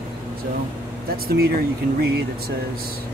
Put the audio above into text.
So that's the meter you can read that says